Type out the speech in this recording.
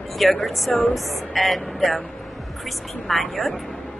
Yogurt sauce and crispy manioc.